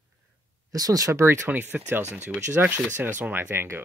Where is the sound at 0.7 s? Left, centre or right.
Right.